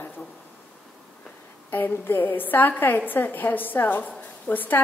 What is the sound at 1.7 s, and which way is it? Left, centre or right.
A woman's voice, left.